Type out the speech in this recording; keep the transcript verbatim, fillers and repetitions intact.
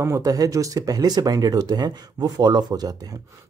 होता है, जो इससे पहले से बाइंडेड होते हैं वो फॉल ऑफ हो जाते हैं।